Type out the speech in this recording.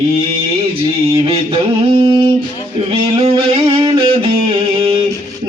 ఈ జీవితం విలువైనది.